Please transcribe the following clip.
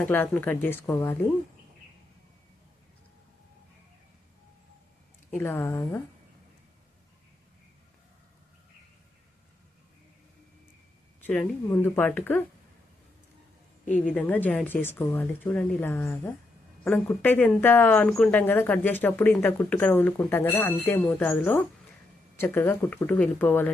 క్లాత్ను cut చేసుకోవాలి. ఇలాగా చూడండి, ముందు పాటుకు ఈ విధంగా జాయింట్ చేసుకోవాలి. చూడండి, ఇలాగా మనం కుట్టయితే ఎంత అనుకుంటాం కదా, కట్ చేసేటప్పుడు ఇంత కుట్టుకొని వదులుకుంటాం కదా, అంతే మోతాదులో చక్కగా కుట్టుకుంటూ వెళ్ళిపోవాలి.